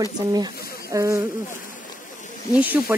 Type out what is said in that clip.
Не щупальцами.